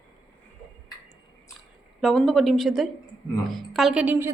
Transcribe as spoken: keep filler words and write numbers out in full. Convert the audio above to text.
লবণ দেবো ডিম সেদ্ধ? না। কালকে ডিম সেদ্ধ।